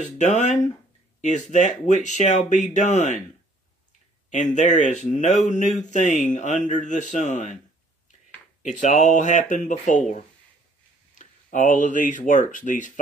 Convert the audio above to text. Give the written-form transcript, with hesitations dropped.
Done is that which shall be done, and there is no new thing under the sun. It's all happened before. All of these works, these